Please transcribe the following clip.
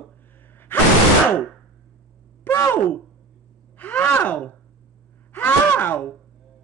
How? Bro! How? How?